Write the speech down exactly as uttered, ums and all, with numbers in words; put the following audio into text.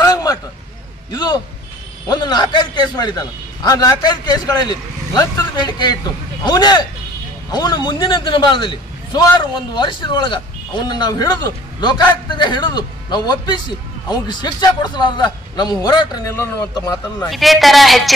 ಮಾಟ ಇದು ಒಂದು ನಾಲ್ಕೈದು ಕೇಸ್ ಮಾಡಿದ್ದಾನೆ. ಆ ನಾಲ್ಕೈದು ಕೇಸ್ಗಳಲ್ಲಿ ಲಂಚದ ಬೇಡಿಕೆ ಇಟ್ಟು ಅವನೇ ಅವನ ಮುಂದಿನ ದಿನಮಾನದಲ್ಲಿ ಸುಮಾರು ಒಂದು ವರ್ಷದೊಳಗೆ ಅವನ್ನ ನಾವು ಹಿಡಿದು ಲೋಕಾಯುಕ್ತಗೆ ಹಿಡಿದು ನಾವು ಒಪ್ಪಿಸಿ ಅವನಿಗೆ ಶಿಕ್ಷೆ ಕೊಡಿಸಲಾರದ ನಮ್ಮ ಹೋರಾಟ ನಿಲ್ಲನ್ನುವಂಥ ಮಾತನ್ನ. ಇದೇ ತರ ಹೆಚ್ಚಿನ.